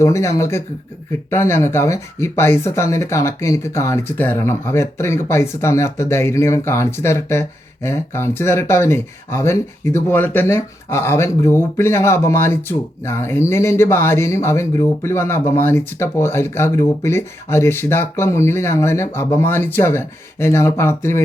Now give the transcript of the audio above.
അതുകൊണ്ട് ഞങ്ങൾക്ക് കിട്ടണം. ഞങ്ങൾക്ക് അവൻ ഈ പൈസ തന്നതിന്റെ കണക്ക് എനിക്ക് കാണിച്ചു തരണം. അവൻ എത്ര എനിക്ക് പൈസ തന്നെ അത്ര ധൈര്യം അവൻ കാണിച്ചു തരട്ടെ. കാണിച്ചു തരട്ടെ അവനെ. അവൻ ഇതുപോലെ തന്നെ അവൻ ഗ്രൂപ്പിൽ ഞങ്ങൾ അപമാനിച്ചു. എന്നെ എന്റെ ഭാര്യേനെയും അവൻ ഗ്രൂപ്പിൽ വന്ന് അപമാനിച്ചിട്ടപ്പോൾ ആ ഗ്രൂപ്പിൽ ആ രക്ഷിതാക്കളെ മുന്നിൽ ഞങ്ങളെന്നെ അപമാനിച്ചു അവൻ. ഞങ്ങൾ പണത്തിന്.